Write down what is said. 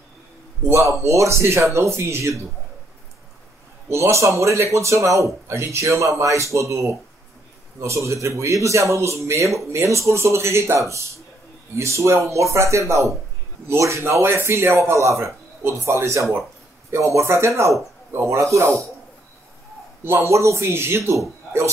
O amor seja não fingido. O nosso amor ele é condicional. A gente ama mais quando nós somos retribuídos e amamos menos quando somos rejeitados. Isso é um amor fraternal. No original é filéu a palavra quando fala desse amor. É um amor fraternal, é um amor natural. Um amor não fingido é o